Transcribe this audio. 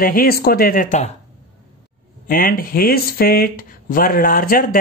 ही इसको दे देता। And his feet were larger.